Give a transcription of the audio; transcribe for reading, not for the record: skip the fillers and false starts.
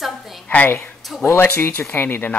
Something. Hey, we'll let you eat your candy tonight.